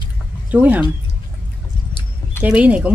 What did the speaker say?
Chuối hầm. Trái bí này cũng.